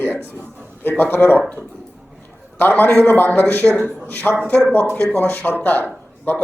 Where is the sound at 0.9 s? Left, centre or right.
Left.